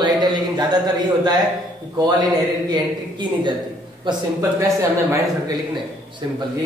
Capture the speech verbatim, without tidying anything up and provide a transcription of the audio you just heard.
Right है, लेकिन ज्यादातर ये होता है कि call in arrear की एंट्री की नहीं जाती, बस सिंपल पैसे हमने माइनस करके लिखने, सिंपल ये।